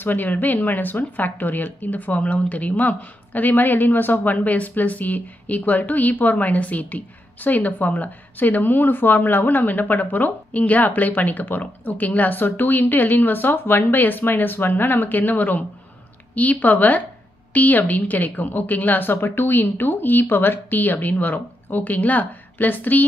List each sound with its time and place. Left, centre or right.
0.0 s a woman's voice: left